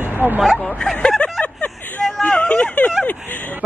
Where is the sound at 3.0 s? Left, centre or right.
Left.